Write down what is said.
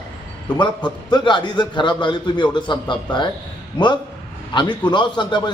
तुम्हाला फक्त गाडी जर खराब लागली, तुम्ही एवढं संतापताय, मग आम्ही कुणावर संताप?